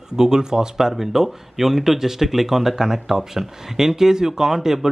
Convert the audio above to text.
Google Fastpair window, you need to just click on the connect option. In case you can't able